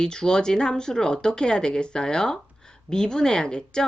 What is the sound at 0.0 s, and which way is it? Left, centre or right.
Speech, centre.